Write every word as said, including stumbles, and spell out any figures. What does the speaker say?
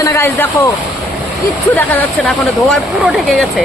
না গাইস, দেখো কিচ্ছু দেখা যাচ্ছে না এখন, ধোয়ার পুরো ঢেকে গেছে।